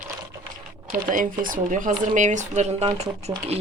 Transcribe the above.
Tadı enfes oluyor. Hazır meyve sularından çok çok iyi.